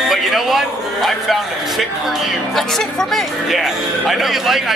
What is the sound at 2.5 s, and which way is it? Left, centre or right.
Speech, centre.